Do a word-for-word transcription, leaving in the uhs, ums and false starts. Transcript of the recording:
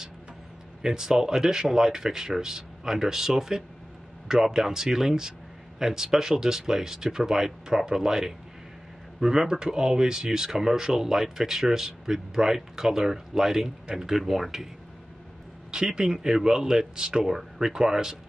Install additional light fixtures under soffit, drop-down ceilings, and special displays to provide proper lighting. Remember to always use commercial light fixtures with bright color lighting and good warranty. Keeping a well-lit store requires